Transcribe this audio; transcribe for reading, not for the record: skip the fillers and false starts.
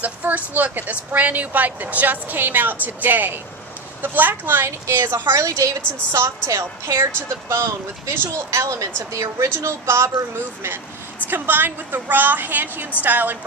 The first look at this brand new bike that just came out today. The Blackline is a Harley-Davidson Softail pared to the bone with visual elements of the original bobber movement. It's combined with the raw hand-hewn style and